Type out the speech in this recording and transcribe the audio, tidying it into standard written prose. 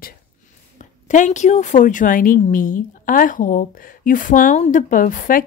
Thank you for joining me. I hope you found the perfect